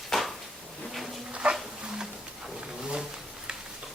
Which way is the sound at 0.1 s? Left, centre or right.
Centre.